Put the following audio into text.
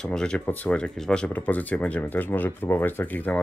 Możecie podsyłać jakieś wasze propozycje, będziemy też może próbować takich tematów.